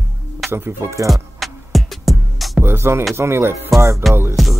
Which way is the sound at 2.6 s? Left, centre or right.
Right.